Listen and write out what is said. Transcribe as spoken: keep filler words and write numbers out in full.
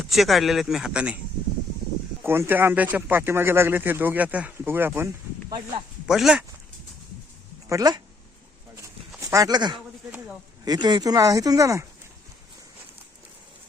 कच्चे काढलेले आहेत मी हाताने. कोणत्या आंब्याच्या पाठीमागे लागले ते दोघे, आता बघूया आपण. पडला. पडला, पडला, पाडलं का? इथून इथून इथून जा ना.